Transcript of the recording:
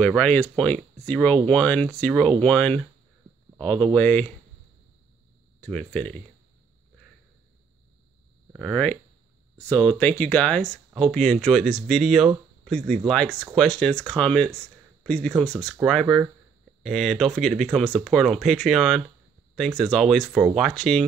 Way of writing is 0.0101 all the way to infinity. All right. So thank you guys. I hope you enjoyed this video. Please leave likes, questions, comments. Please become a subscriber. And don't forget to become a supporter on Patreon. Thanks as always for watching.